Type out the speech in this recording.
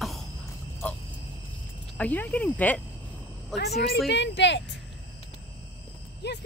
Oh. Are you not getting bit? Like, I've seriously? Already been bit. Yes.